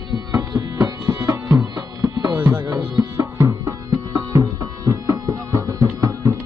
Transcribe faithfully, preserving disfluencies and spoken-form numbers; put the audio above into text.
ওই জায়গাটা।